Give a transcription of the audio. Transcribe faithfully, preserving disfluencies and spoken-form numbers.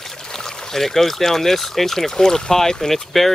And it goes down this inch and a quarter pipe, and it's buried.